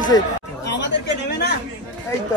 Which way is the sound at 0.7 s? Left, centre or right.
Left.